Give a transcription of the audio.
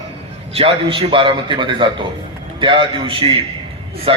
ज्या दिवशी बारामतीमध्ये जातो त्या दिवशी.